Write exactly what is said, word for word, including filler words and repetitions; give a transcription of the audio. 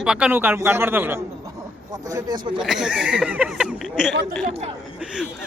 పక్క నువ్వు కన- కనపడతావు బ్రో. కొత్త షర్ట్ వేసుకొచ్చి.